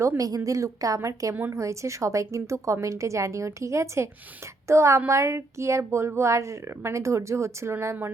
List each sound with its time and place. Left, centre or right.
0.2 s a woman's voice: right